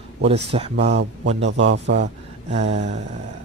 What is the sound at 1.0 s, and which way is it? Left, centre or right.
Speech, right.